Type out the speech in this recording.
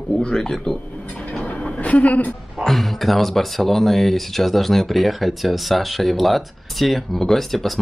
Кушайте тут. К нам из Барселоны сейчас должны приехать Саша и Влад. В гости посмотреть.